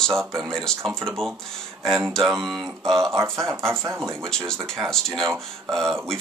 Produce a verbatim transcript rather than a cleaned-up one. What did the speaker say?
Up and made us comfortable, and um, uh, our fam- our family, which is the cast. You know, uh, we've.